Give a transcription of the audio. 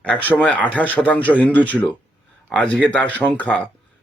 একসময় 28% হিন্দু ছিল, আজকে তার সংখ্যা